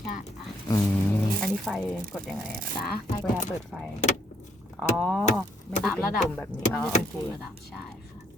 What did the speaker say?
ใช่อ่ะ อืม อันนี้ไฟกดยังไงอะ จ้าไฟ เวลาเปิดไฟ อ๋อ ไม่ได้เป็น ตามระดับ ปุ่มแบบนี้ ไม่ได้เป็น อ๋อโอเค ปุ่มระดับใช่ค่ะ